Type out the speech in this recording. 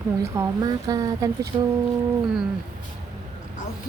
หูยหอมมากค่ะท่านผู้ชม